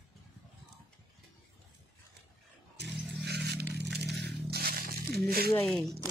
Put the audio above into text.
เลื่อย